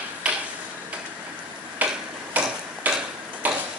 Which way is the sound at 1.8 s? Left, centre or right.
Right.